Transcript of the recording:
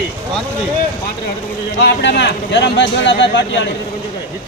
આપણામાં જયરામભાઈ દોલાભાઈ પાટિયાળી.